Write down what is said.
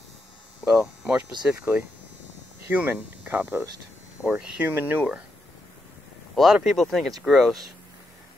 Well, more specifically, human compost or humanure. A lot of people think it's gross.